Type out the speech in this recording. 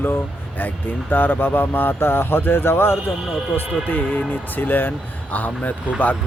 একদিন তার বাবা মা তা হজে যাওয়ার জন্য প্রস্তুতি নিচ্ছিলেন। আহমেদ খুব আগ্রহ।